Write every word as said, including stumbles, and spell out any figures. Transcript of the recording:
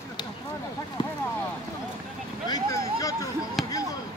veinte dieciocho, favor, Gildo.